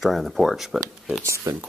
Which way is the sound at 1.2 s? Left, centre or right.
Right.